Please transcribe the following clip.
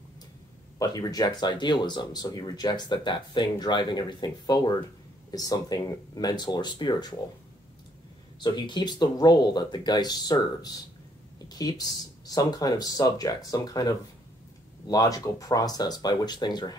But he rejects idealism, so he rejects that that thing driving everything forward is something mental or spiritual. So he keeps the role that the Geist serves. He keeps some kind of subject, some kind of logical process by which things are